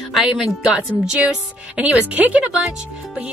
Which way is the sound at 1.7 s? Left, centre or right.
Right.